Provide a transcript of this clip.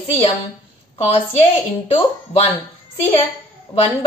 LCM cos A into 1. See here, 1.